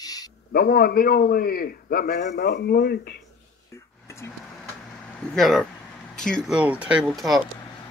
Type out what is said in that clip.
The one, the only, the Man Mountain Link. We got a cute little tabletop.